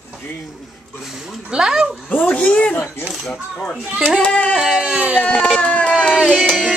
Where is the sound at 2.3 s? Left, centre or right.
Left.